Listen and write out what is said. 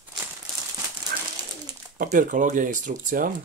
Papierkologia, instrukcja.